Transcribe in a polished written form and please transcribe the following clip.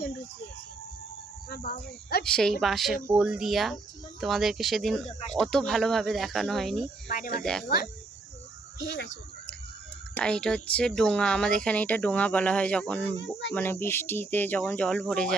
সেই বাঁশের পোল দিয়া তোমাদেরকে সেদিন অত ভালোভাবে দেখানো হয়নি, তো দেখো। আর এটা হচ্ছে ডোঙা, আমাদের এখানে এটা ডোঙা বলা হয় যখন মানে বৃষ্টিতে যখন জল ভরে যায়।